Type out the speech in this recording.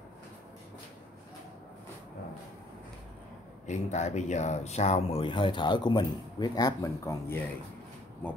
Hiện tại bây giờ sau 10 hơi thở của mình, huyết áp mình còn về.